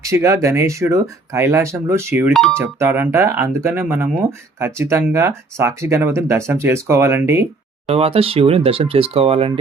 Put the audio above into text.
సాక్షిగా గణేశుడు కైలాసంలో శివుడికి చెప్తాడంట. అందుకనే మనము ఖచ్చితంగా సాక్షి గణపతిని దర్శనం చేసుకోవాలండి. తర్వాత శివుని దర్శనం చేసుకోవాలండి.